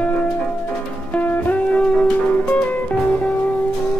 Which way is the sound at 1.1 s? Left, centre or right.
Left.